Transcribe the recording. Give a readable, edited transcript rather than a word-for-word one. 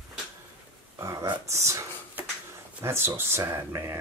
Oh, that's so sad, man.